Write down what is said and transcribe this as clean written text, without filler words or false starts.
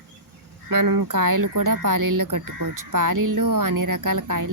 మనం కాయలు కూడా పాలీల్లో కట్టుకోవచ్చు. పాలీల్లో అన్ని రకాల కాయలు.